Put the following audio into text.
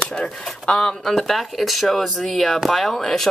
Shredder. On the back, it shows the bio, and it shows